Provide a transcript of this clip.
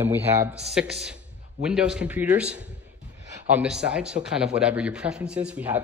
And we have 6 Windows computers on this side, so kind of whatever your preference is. We have